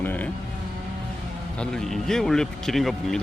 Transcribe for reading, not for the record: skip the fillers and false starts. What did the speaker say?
네. 다들 이게 원래 길인가 봅니다.